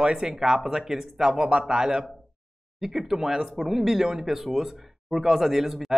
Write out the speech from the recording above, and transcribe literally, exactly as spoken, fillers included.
Heróis sem capas, aqueles que estavam à batalha de criptomoedas por um bilhão de pessoas. Por causa deles,